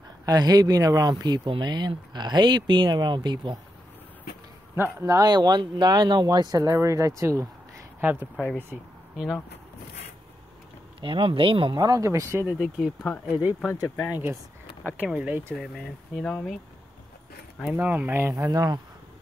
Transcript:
I hate being around people, man. I hate being around people. Now I know why celebrities like to have the privacy, you know? And I don't blame them. I don't give a shit if they punch a fan, because I can relate to it, man. You know what I mean? I know, man. I know.